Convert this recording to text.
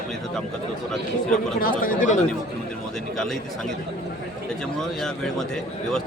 इथं कामकाज करतो, रात्री उशिरापर्यंत करतो. माननीय मुख्यमंत्री महोदयांनी कालही ते सांगितलं. त्याच्यामुळं या वेळेमध्ये व्यवस्था.